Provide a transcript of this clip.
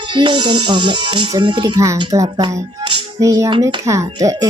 เลือกเดินออกมาเองจะไม่กระดิกหางกลับไป พยายามด้วยค่ะตัวเอง